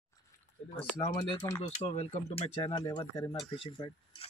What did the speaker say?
अस्सलाम वालेकुम दोस्तों, welcome to my channel A1 Karimnagar fishing point.